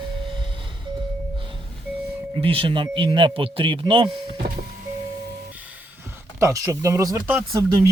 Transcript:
Більше нам і не потрібно. Так, що будемо розвертатися, будемо.